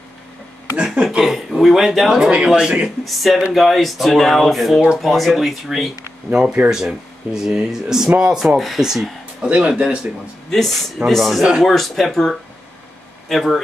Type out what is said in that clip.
Okay, we went down from like 7 guys to now 4, possibly 3. No, Pierre's in. He's a small, small pissy. I'll take one of Dennis take ones. This is the worst pepper ever.